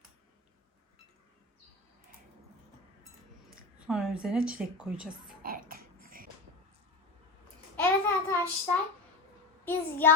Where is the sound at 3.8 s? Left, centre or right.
Centre.